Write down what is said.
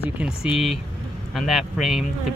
As you can see on that frame, the